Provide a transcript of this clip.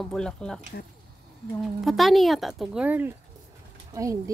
Bulaklak. Yung Patani yata to, girl. Ay, hindi.